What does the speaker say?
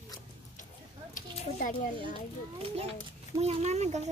Udah lagi. Ya, mau yang mana gak?